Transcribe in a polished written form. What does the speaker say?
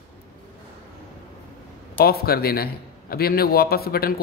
Of कर देना है। अभी हमने वापस से बटन को।